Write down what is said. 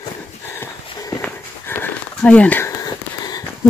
Ayan.